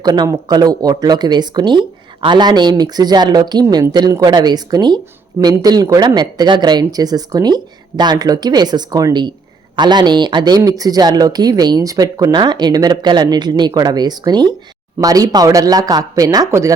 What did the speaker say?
పెట్టుకున్న ముక్కలు ఓట్లోకి వేసుకుని, అలానే మిక్సీ జార్లోకి మెంతులను కూడా వేసుకుని, మెంతులను కూడా మెత్తగా గ్రైండ్ చేసేసుకుని దాంట్లోకి వేసేసుకోండి. అలానే అదే మిక్సీ జార్లోకి వేయించి పెట్టుకున్న ఎండుమిరపకాయలు అన్నింటినీ కూడా వేసుకుని, మరీ పౌడర్లా కాకపోయినా కొద్దిగా.